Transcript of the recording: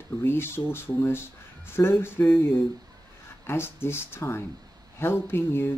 resourcefulness flow through you as this time, helping you